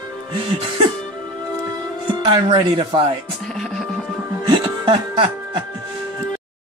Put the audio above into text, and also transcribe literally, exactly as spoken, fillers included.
I'm ready to fight.